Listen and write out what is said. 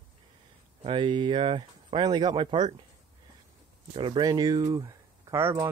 I finally got my part. Got a brand new carb on.